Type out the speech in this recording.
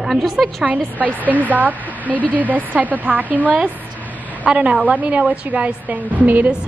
I'm just like trying to spice things up, maybe do this type of packing list. I don't know, let me know what you guys think. Made us